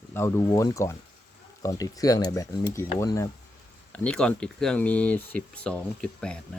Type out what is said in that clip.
เราดูโวลต์ก่อน ก่อนติดเครื่องเนี่ยแบตมันมีกี่โวลต์นะครับ อันนี้ก่อนติดเครื่องมี 12.8 นะ